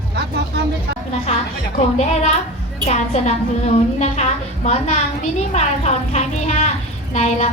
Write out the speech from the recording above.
นะคะ คงได้รับการสนับสนุนนะคะ หมอนางมินิมาราธอนครั้งที่ 5 ในลำ